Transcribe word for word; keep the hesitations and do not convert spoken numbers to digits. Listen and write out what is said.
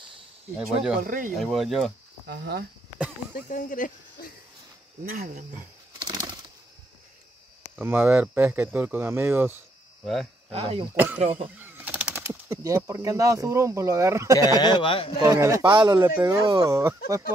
Y Ahí voy yo. Ahí voy yo. Ajá. ¿Usted cangrejo? Nada, no. Vamos a ver pesca y tour con amigos. ¿Va? Ay, un cuatro ojos. Ya es porque andaba su rumbo, lo agarró. ¿Qué? ¿Va? Con el palo le pegó. Pues.